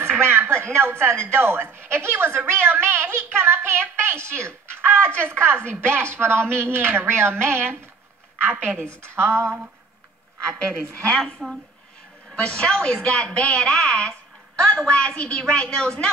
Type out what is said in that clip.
Around putting notes on the doors. If he was a real man, he'd come up here and face you. Ah, just 'cause he bashful don't mean he ain't a real man. I bet he's tall. I bet he's handsome. For sure he's got bad eyes. Otherwise, he'd be writing those notes.